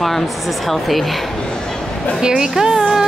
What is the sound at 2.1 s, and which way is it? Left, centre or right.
Speech, centre.